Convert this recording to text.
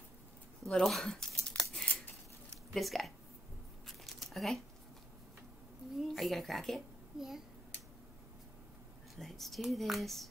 Little, this guy. Okay? Are you gonna crack it? Yeah. Let's do this.